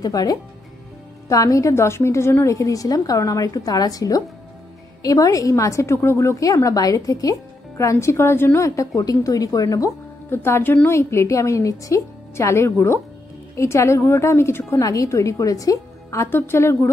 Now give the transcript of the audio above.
পারে। তো আমি এটা 10 মিনিটের জন্য রেখে দিয়েছিলাম, কারণ আমার একটু তাড়া ছিল। এবার এই মাছের টুকরোগুলোকে আমরা বাইরে থেকে ক্রাঞ্চি করার জন্য একটা কোটিং তৈরি করে নেব। তো তার জন্য এই প্লেটে আমি নিচ্ছি চালের গুঁড়ো। এই চালের গুঁড়োটা আমি কিছুক্ষণ আগেই তৈরি করেছি। আতপ চালের গুঁড়ো।